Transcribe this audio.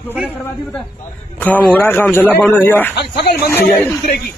काम हो रहा है, काम चल रहा है, बाउंड्री। सकल मंदिर दूसरे की।